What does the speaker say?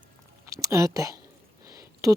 Те. Тут.